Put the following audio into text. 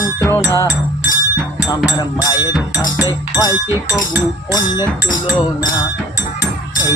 যন্ত্রণা, আমার মায়ের সাথে হয় কি কবু অন্যের তুলনা? এই।